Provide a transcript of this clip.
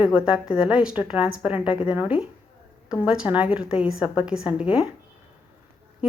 ಗೊತ್ತಾಗ್ತಿದೆಲ್ಲ ಎಷ್ಟು ಟ್ರಾನ್ಸ್ಪರೆಂಟ್ ಆಗಿದೆ ನೋಡಿ. ತುಂಬ ಚೆನ್ನಾಗಿರುತ್ತೆ ಈ ಸಬ್ಬಕ್ಕಿ ಸಂಡಿಗೆ.